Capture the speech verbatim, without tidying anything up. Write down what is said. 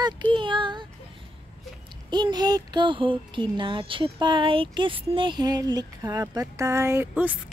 किया। इन्हें कहो कि ना छुपाए, किसने है लिखा बताए उसके।